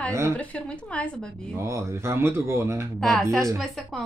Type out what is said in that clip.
Eu prefiro muito mais o Babi. Nossa, ele faz muito gol, né? O Babi. Tá, Você acha que vai ser quanto?